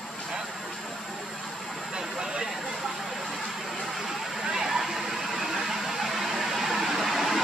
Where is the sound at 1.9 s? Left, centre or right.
Centre.